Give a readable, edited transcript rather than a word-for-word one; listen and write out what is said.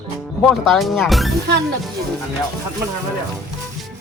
บ่สไตล์ง่าย มันหั่นละที หันแล้วมันหันมาแล้ว